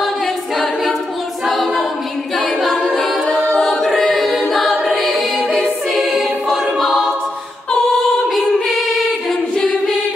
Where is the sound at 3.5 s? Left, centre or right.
Centre.